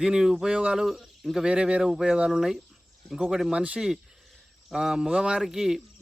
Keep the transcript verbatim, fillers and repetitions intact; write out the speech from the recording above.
దీని ఉపయోగాలు ఇంకా వేరే వేరే ఉపయోగాలు ఉన్నాయి. ఇంకొకటి మనిషి మగవారికి.